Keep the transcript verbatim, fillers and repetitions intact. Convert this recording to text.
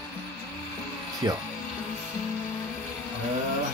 Aqui, ó. Ah.